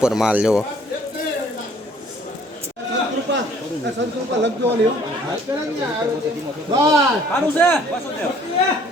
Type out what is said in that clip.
પર માલ જુઓ. સારું છે.